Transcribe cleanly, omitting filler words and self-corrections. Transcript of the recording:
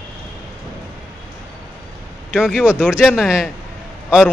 क्योंकि वो दुर्जन है और।